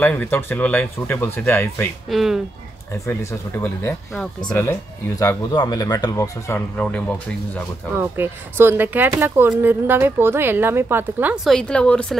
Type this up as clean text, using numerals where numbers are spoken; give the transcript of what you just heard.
Line without silver line suitables ಇದೆ. Hi fi. Hi fi ಸಹ suitable ಇದೆ. ಇದರಲ್ಲಿ ಯೂಸ್ ಆಗ್ಬೋದು. ಆಮೇಲೆ metal boxes, underground box use ಆಗುತ್ತೆ. ஓகே, ஸோ இந்த கேட்லாக் ஒன்று இருந்தாவே போதும், எல்லாமே பார்த்துக்கலாம். ஸோ இதில் ஒரு சில